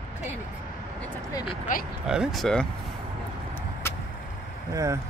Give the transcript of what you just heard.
Clinic. It's a clinic, right? I think so. Yeah.